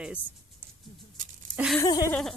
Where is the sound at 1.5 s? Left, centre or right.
Centre.